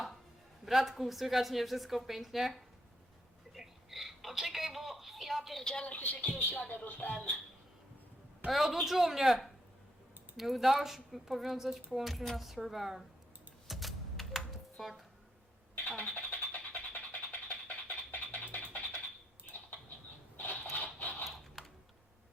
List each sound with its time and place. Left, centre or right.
0.6 s a woman's voice: centre
3.5 s telephone: centre
5.8 s speech: left
8.4 s a woman's voice: centre
13.7 s typing: centre
16.0 s a sound: left
19.5 s patter: left
20.3 s a sound: left